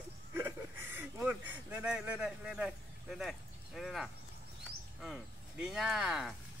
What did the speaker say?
Moon, lên đây, lên đây, lên đây, lên đây, lên đây nào. Ừ, đi nha.